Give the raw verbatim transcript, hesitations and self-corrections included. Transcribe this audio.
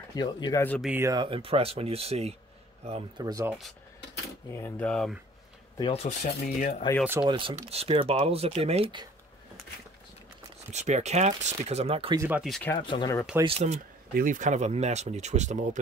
You'll, you guys will be uh, impressed when you see um, the results. And um, they also sent me, uh, I also ordered some spare bottles that they make, some spare caps, because I'm not crazy about these caps. I'm gonna replace them. They leave kind of a mess when you twist them open.